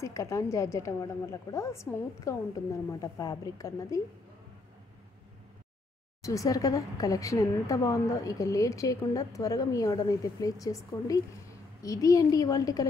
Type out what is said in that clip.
Katan georgette అవ్వడం వల్ల కూడా స్మూత్గా ఉంటుందన్నమాట ఫ్యాబ్రిక్ అన్నది. చూసారు కదా కలెక్షన్ ఎంత బాగుందో. ఇక లేట్ చేయకుండా త్వరగా మీ ఆర్డర్ అయితే ప్లేస్ చేసుకోండి. ఇది అండి ఇవాళ కలెక్షన్.